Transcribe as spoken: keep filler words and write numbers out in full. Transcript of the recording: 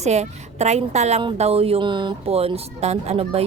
thirty lang daw yung pons. Tan- ano ba?